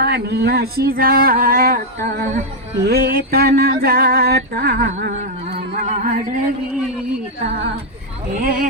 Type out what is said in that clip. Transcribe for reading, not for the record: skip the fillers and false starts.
आणि अशी जाता, येताना जाता माडविता.